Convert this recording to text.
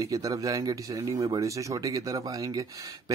की तरफ जाएंगे, डिसेंडिंग में बड़े से छोटे की तरफ आएंगे।